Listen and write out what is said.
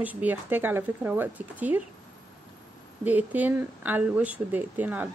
مش بيحتاج على فكرة وقت كتير، دقيقتين على الوش ودقيقتين على.